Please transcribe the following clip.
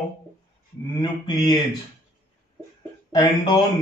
Endonuclease.